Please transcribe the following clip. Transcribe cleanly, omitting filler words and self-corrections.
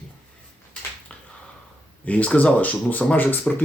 І сказали, що, ну, сама ж експертиза.